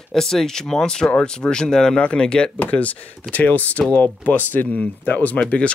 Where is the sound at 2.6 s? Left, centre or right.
Left.